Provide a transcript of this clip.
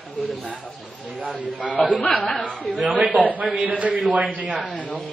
ดูจากหนาครับ ดีแล้วดีแล้ว ขอบคุณมากนะ เหนือไม่ตกไม่มีรวยจริงๆอ่ะ